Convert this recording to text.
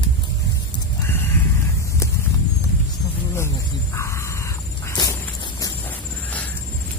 Astagfirullahaladzim.